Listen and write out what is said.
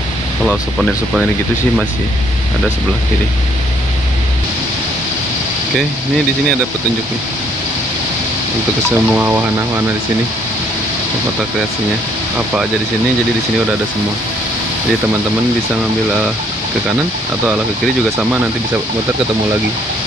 Kalau souvenir-souvenir gitu sih masih ada sebelah kiri. Oke, ini di sini ada petunjuk nih untuk semua wahana-wahana di sini, tempat rekreasinya apa aja di sini. Jadi di sini udah ada semua. Jadi teman-teman bisa ngambil arah ke kanan atau arah ke kiri juga sama, nanti bisa muter ketemu lagi.